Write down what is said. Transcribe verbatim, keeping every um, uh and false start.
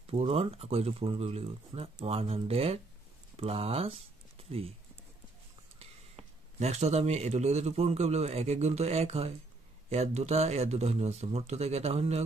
পূৰণ আকৌ এইটো পূৰণ কৰিব লাগিব মানে one hundred plus three নেক্সটত আমি এইটো লগত এইটো পূৰণ কৰিব লাগিব এক এক গুণটো এক হয় ইয়াত দুটা ইয়াত দুটা শূন্য আছে মুঠতে কেইটা শূন্য?